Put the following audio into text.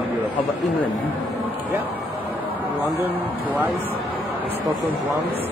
Europe? How about England? Yeah. London twice, Scotland once.